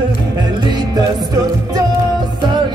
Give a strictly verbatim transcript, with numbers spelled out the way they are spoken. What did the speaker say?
En liten stund. Jag.